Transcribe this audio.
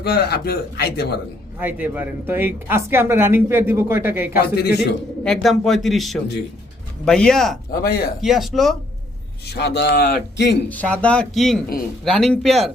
আপনি আইতে পারেন। আইতে পারেন। তো এই আজকে আমরা রানিং পেয়ার দিব কয় টাকা এই কাসুর? 3500। একদম 3500। জি। ভাইয়া। হ্যাঁ ভাইয়া। কি আসলো? সাদা কিং। সাদা king. Running pair.